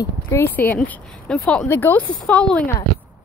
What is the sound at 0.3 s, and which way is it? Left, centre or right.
Speech, left.